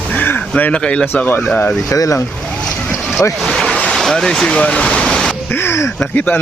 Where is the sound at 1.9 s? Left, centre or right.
Left.